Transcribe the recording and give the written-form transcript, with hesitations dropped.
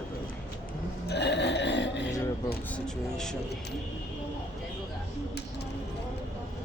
Miserable situation.